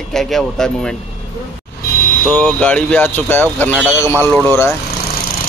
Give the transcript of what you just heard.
क्या क्या होता है मूवमेंट। तो गाड़ी भी आ चुका है, अब कर्नाटका का माल लोड हो रहा है।